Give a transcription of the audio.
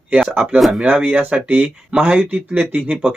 हे आपल्याला मिळावी यासाठी महायुतीतले तिन्ही पक्ष.